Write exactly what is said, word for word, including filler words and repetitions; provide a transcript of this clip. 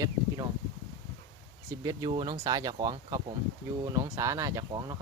พี่น้อง สิบเบ็ดอยู่หน้องสาเจ้าของครับผมอยู่หน้องสาหน้าเจ้าของเนาะ